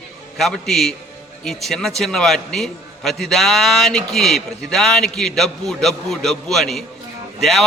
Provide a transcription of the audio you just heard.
కాబట్టి ఈ చిన్న చిన్న వాటిని ప్రతిదానికి ప్రతిదానికి డబ్బు డబ్బు డబ్బు అని.